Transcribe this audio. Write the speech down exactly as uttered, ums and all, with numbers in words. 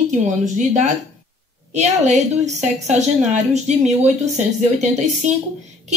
vinte e um anos de idade, e a Lei dos Sexagenários de mil oitocentos e oitenta e cinco, que